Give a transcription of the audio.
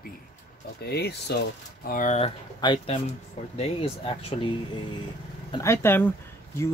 Okay, so our item for today is actually an item you